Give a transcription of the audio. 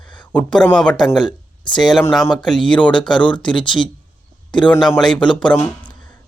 உட்புற மாவட்டங்கள் சேலம், நாமக்கல், ஈரோடு, கரூர், திருச்சி, திருவண்ணாமலை, விழுப்புரம்.